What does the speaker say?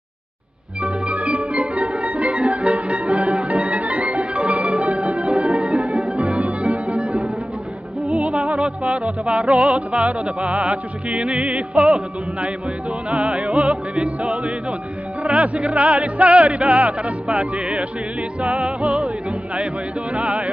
У ворот, ворот, ворот, ворот батюшкины, ох, Дунай мой Дунай, ох, веселый Дунай. Разыгрались ребята, распотешились, ой, Дунай мой Дунай.